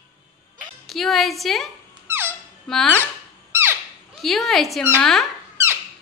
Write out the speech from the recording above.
কি হয়েছে মা? কি হয়েছে মা?